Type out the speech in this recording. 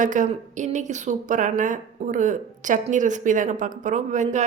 வணக்கம். இன்றைக்கி சூப்பரான ஒரு சட்னி ரெசிபி தாங்க பார்க்க போகிறோம். வெங்காயம்.